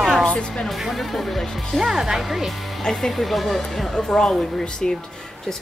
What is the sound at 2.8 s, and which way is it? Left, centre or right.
Speech, centre.